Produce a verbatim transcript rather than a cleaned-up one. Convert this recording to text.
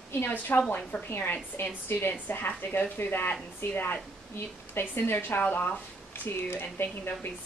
You know, it's troubling for parents and students to have to go through that and see that you, they send their child off to and thinking they'll be